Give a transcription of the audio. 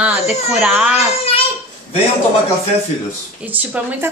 Decorar. Venham tomar café, filhos. E tipo, é muita